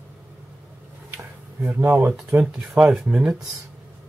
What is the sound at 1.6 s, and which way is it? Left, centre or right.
Speech, right.